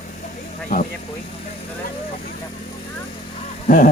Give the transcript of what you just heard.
ครับ